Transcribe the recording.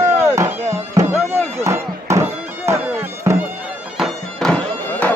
يا منصور.